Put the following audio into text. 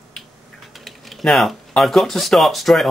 Now, I've got to start straight